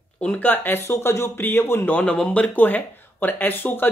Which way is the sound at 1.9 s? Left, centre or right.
Left.